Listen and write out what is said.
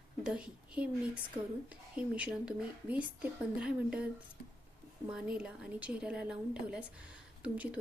दही हे मिक्स करून हे मिश्रण तुम्ही 20 ते 15 मिनटं मानेला आणि चेहऱ्याला लावून ठेवल्यास तुमची त्वचा.